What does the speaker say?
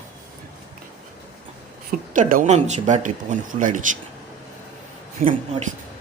சுத்த டவுனாக இருந்துச்சு பேட்ரி, இப்போ கொஞ்சம் ஃபுல்லாகிடுச்சு. மாடி.